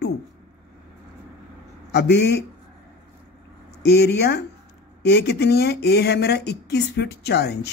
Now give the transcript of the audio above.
2। अभी area A कितनी है, ए है मेरा 21 फीट 4 इंच।